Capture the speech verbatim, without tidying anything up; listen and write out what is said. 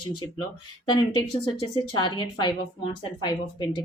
రిలేషన్షిప్లో తన ఇంటెన్షన్స్ వచ్చేసి Chariot, Five of Wands and Five of Pentacles.